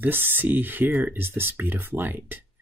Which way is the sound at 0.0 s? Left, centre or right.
Right.